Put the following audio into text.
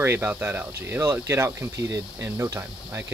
Worry about that algae. It'll get outcompeted in no time.